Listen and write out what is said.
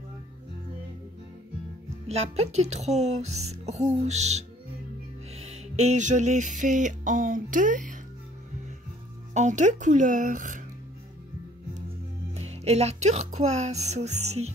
La petite rose rouge. Et je l'ai fait en deux couleurs. Et la turquoise aussi.